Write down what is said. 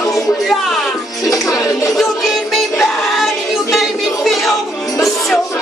You did me bad and you made me feel so.